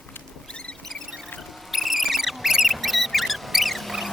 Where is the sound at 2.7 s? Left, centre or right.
Centre.